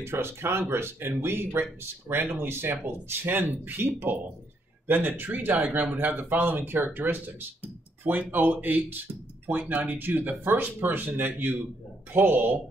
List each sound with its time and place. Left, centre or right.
0.0 s speech: right
3.1 s speech: right